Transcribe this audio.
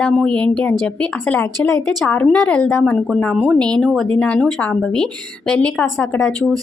ఏంటి అని చెప్పి. అసలు యాక్చువల్ అయితే చార్మినార్ వెళ్దాం అనుకున్నాము, నేను వదినాను శాంభవి. వెళ్ళి కాస్త అక్కడ చూసి.